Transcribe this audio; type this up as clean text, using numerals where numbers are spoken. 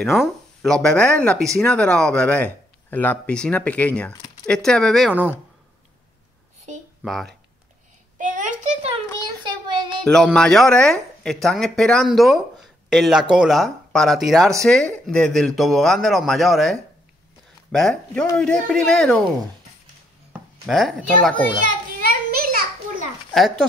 ¿No? Los bebés en la piscina de los bebés. En la piscina pequeña. ¿Este es bebé o no? Sí. Vale. Pero este también se puede... Los mayores están esperando en la cola para tirarse desde el tobogán de los mayores. ¿Ves? Yo iré primero. ¿Ves? Esto es la cola. Voy a tirarme la cola. Estos